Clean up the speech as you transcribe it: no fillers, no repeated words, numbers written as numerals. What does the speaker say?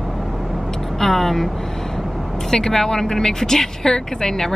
Think about what I'm gonna make for dinner because I never